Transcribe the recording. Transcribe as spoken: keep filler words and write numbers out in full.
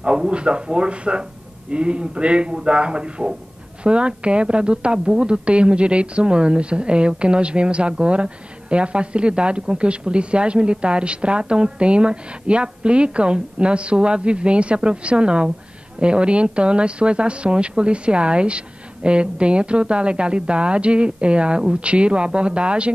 Ao uso da força e emprego da arma de fogo. Foi uma quebra do tabu do termo direitos humanos. É, o que nós vemos agora é a facilidade com que os policiais militares tratam o tema e aplicam na sua vivência profissional, é, orientando as suas ações policiais é, dentro da legalidade, é, a, o tiro, a abordagem.